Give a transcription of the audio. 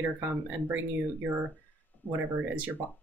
come and bring you your whatever it is, your